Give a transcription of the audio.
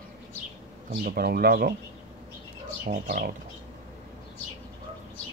Tanto para un lado como para otro.